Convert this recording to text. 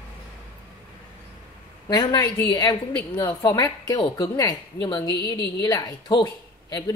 Ngày hôm nay thì em cũng định format cái ổ cứng này, nhưng mà nghĩ đi nghĩ lại thôi, em cứ.